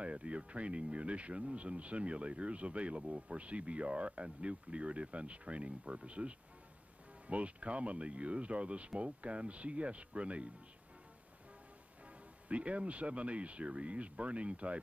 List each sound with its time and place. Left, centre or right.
0.0 s speech: right
12.4 s speech: right